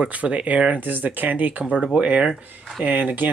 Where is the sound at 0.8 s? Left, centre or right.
Right.